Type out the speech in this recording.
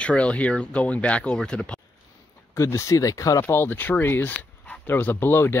Trail here going back over to the. Good to see they cut up all the trees. There was a blowdown.